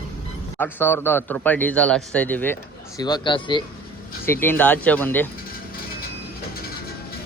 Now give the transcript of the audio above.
6010 ರೂಪಾಯಿ ಡೀಸೆಲ್ ಹಾಕ್ಸ್ತಾ ಇದ್ದೀವಿ. ಶಿವಕಾಶಿ ಸಿಟಿಯಿಂದ ಆಚೆ ಬಂದು.